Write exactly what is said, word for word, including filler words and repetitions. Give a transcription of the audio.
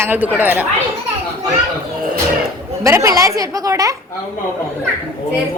ഞങ്ങൾ ഇത് കൂടെ വരാം. ഇവരെ പിള്ളേർ ചെരുപ്പൊക്കെ ഇവിടെ.